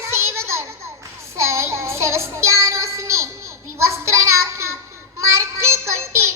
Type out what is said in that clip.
സേവകർ സെബസ്ത്യാനോസിനെ വിവസ്ത്രനാക്കി മരത്തിൽ കെട്ടി.